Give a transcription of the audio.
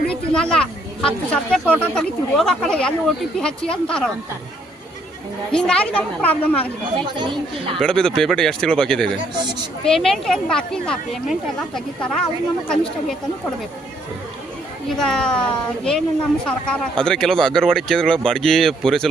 ತಿನ್ನಲ್ಲ, 10 ಸರ್ತಿ ಫೋಟೋ ತೆಗಿತೀವಿ, ಹೋಗೋ ಕಡೆ ಎಲ್ಲಿ OTP ಹಚ್ಚಿ ಅಂತಾರ. ಹಿಂಗಾಗಿ ನಮ್ಗೆ ಪ್ರಾಬ್ಲಮ್ ಆಗಲಿ. ಮೇಡಮ್, ಇದು ಪೇಮೆಂಟ್ ಎಷ್ಟು ತಿಂಗಳು ಬಾಕಿ ಇದೆ ಈಗ? ಪೇಮೆಂಟ್ ಏನು ಬಾಕಿ ಇಲ್ಲ, ಪೇಮೆಂಟ್ ಎಲ್ಲ ತೆಗಿತಾರ. ಅವ್ರು ನಮಗೆ ಕನಿಷ್ಠ ವೇತನ ಕೊಡಬೇಕು. ಈಗ ಏನು ನಮ್ಮ ಸರ್ಕಾರ. ಆದರೆ ಕೆಲವೊಂದು ಅಂಗನವಾಡಿ ಕೇಂದ್ರಗಳ ಬಾಡಿಗೆ ಪೂರೈಸಲು.